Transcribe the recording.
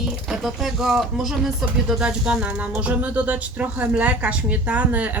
Do tego możemy sobie dodać banana, możemy dodać trochę mleka, śmietany,